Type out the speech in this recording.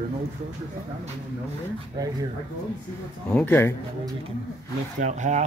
Right here. Okay. That way we can lift out half.